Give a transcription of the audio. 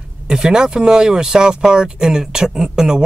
If you're not familiar with South Park in the